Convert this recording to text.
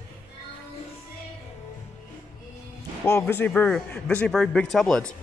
Well, this is a very, very big tablet.